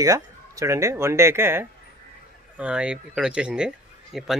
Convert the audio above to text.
ఇక చూడండి, one decay ఇక్కడ వచ్చేసింది ఈ పంది.